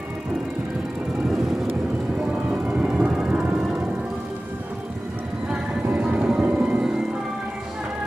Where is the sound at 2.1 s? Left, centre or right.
Centre.